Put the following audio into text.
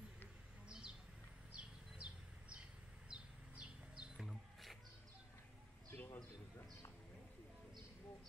들어가도 됩니까?